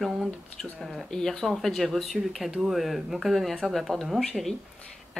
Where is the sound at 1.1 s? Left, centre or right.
Centre.